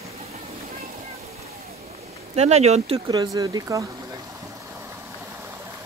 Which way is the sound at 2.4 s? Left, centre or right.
Right.